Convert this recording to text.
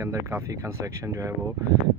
अंदर काफ़ी कंस्ट्रक्शन जो है वो।